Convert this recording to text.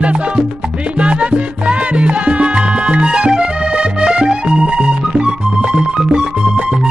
Digna de sinceridad.